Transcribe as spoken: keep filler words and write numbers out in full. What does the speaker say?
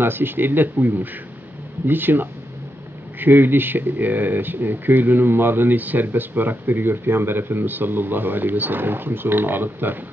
İşte illet buymuş. Niçin köylü, e, köylünün malını serbest bıraktırıyor Peygamber Efendimiz sallallahu aleyhi ve sellem? Kimse onu alıp da